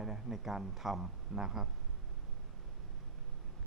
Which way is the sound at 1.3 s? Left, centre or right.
Centre.